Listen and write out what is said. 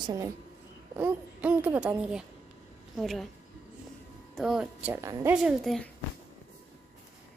समय उनको पता नहीं क्या हो रहा है। तो चल अंदर चलते हैं।